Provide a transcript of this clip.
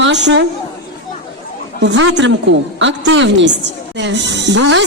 Вашу витримку, активність. Були.